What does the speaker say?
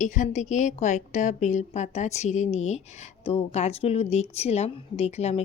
এখান থেকে কয়েকটা বেলপাতা ছিঁড়ে নিয়ে তো গাছগুলো দেখছিলাম, দেখলাম।